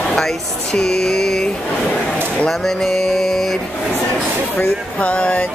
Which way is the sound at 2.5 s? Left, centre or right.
Centre.